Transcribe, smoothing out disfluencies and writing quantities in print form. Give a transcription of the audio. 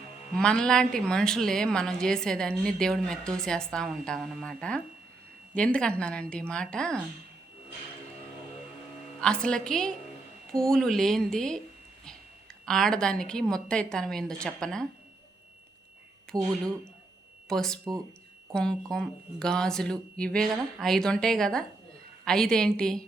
మనలాంటి మనుషులే మనం చేసేదన్నీ దేవుడి మీద తోసేస్తూ ఉంటాం అన్నమాట. ఎందుకంటున్నానంటే ఈ మాట, అసలుకి పూలు లేనిది ఆడదానికి ముత్తైతనం ఏందో చెప్పనా? పూలు, పసుపు, కుంకుమ, గాజులు ఇవే కదా, 5 ఉంటాయి కదా. 5 ఏంటి?